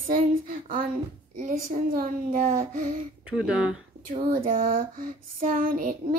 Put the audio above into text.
Listens on the To the sound it.